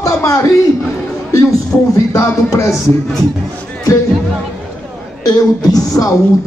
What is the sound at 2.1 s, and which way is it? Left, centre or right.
Speech, left.